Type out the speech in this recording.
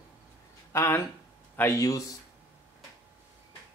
And I use